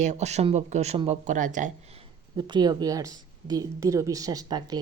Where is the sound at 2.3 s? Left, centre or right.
Centre.